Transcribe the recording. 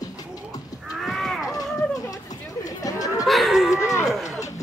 I don't know what to do.